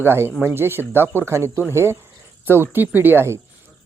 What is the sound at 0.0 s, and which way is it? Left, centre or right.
Speech, right.